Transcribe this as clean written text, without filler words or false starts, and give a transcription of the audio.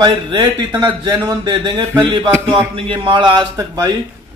भाई रेट इतना जेन्युइन दे देंगे। पहली बात तो आपने ये माल आज तक भाई।